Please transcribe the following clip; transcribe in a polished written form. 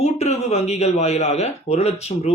கூட்டுறவு வங்கிகள் வாயிலாக 1 லட்சம்.